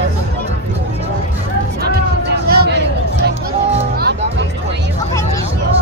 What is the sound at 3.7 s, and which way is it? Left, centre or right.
Music, right.